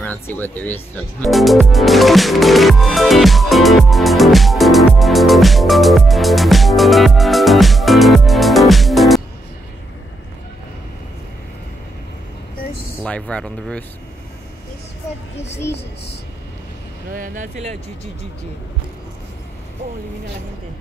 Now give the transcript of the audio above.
Around, see what there is. Live rat on the roof. They spread diseases. No, anda, oh, elimina a la gente.